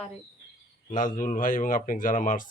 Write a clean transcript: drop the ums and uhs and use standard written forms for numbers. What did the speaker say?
নাজমুল ভাই এবং আপনি যারা মারছে।